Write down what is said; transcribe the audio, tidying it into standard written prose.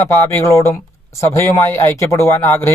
പാപികളോടും സഭയുമായി ഐക്യപ്പെടുവാൻ.